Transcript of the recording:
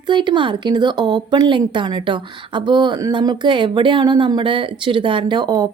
അടുത്തതായിട്ട് മാർക്ക് ചെയ്യുന്നത് open length ആണ് കേട്ടോ. അപ്പോൾ നമുക്ക് എവിടെയാണോ നമ്മുടെ ചുരിദാറിന്റെ